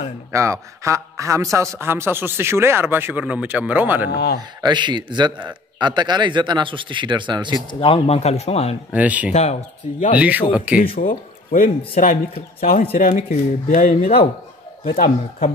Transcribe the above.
አዎ፣ 53 ሺህ ላይ 40 ሺህ ብር ነው የምጨምረው ማለት ነው። እሺ፣ አጠቃላይ 93 ሺህ ደርሰናል። አሁን ማንካ ሊሾ ማለት ነው። እሺ። ሊሾ፣ okay። ሊሾ ወይም ሴራሚክ። አሁን ሴራሚክ ቢያ የሚመጣው በጣም።